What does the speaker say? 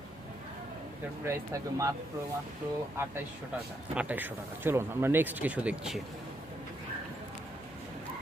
এটার প্রাইস থাকবে মাত্র মাত্র 2800 টাকা। 2800 টাকা। চলুন, আমরা নেক্সট কিছু দেখছি।